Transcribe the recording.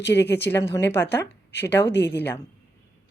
রেখেছিলাম ধনে পাতা, সেটাও দিয়ে দিলাম।